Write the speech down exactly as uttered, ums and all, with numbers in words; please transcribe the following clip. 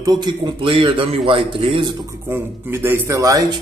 Tô aqui com o player da M I U I treze, tô aqui com o Mi dez T Lite.